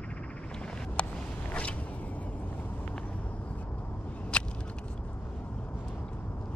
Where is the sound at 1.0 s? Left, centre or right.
Left.